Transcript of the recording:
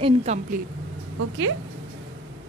Incomplete. Okay.